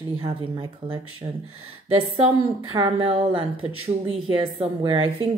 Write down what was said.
Have in my collection. There's some caramel and patchouli here somewhere. I think.